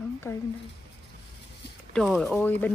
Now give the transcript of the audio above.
Cây bên đây. Trời ơi, bên.